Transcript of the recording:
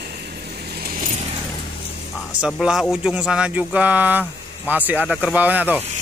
Nah, sebelah ujung sana juga masih ada kerbaunya tuh.